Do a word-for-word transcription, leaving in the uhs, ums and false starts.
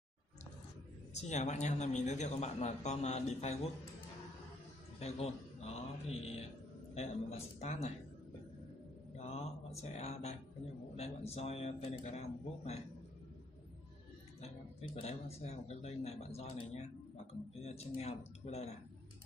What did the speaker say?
Xin chào bạn nha, hôm nay mình giới thiệu các bạn là con uh, DeFi Gold. DeFi Gold đó thì đây là một start này. Đó, bạn sẽ đây có nhiệm vụ đây, bạn join Telegram group này. Đây, bạn click vào đây, bạn sẽ một cái link này, bạn join này nha, và có một cái channel bạn click vào đây này.